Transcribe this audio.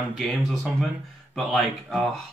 Games or something. But like, oh,